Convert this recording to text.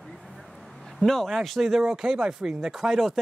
No, actually, they're okay by freezing. The